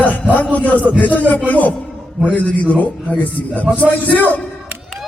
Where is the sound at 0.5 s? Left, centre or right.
Left.